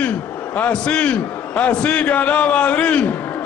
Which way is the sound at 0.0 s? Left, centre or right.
Left.